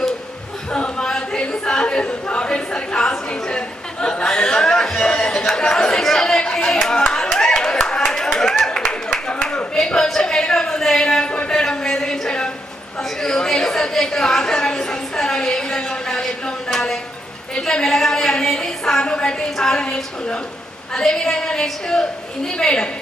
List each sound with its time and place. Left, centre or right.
0.7 s a sound: centre
4.0 s speech: centre
7.3 s clapping: centre
11.4 s a sound: centre
17.5 s a woman's voice: centre
19.8 s a woman's voice: left